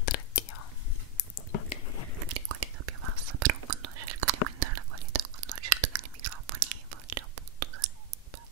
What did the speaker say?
3DO di qualità più bassa, però quando scelgo di aumentare la qualità, quando ho scelto i microfoni, voglio appunto usare.